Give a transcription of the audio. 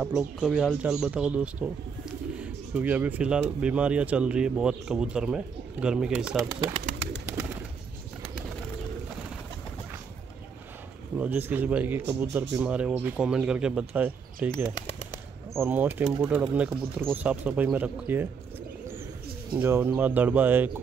आप लोग का भी हाल चाल बताओ दोस्तों, क्योंकि अभी फ़िलहाल बीमारियां चल रही है बहुत कबूतर में गर्मी के हिसाब से। तो जिस किसी भाई की कबूतर बीमार है वो भी कमेंट करके बताए, ठीक है। और मोस्ट इम्पोर्टेंट अपने कबूतर को साफ़ सफाई में रखिए। जो उनमें दड़बा है।